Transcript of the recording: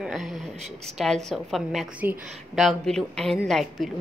Styles of a maxi, dark blue and light blue.